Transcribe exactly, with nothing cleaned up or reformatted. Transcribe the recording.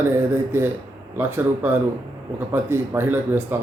ఏదైతే లక్ష రూపాయలు ఒక ప్రతి మహిళకు వేస్తాం.